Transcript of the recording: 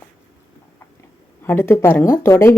அடுத்து பாருங்கள், தொடை.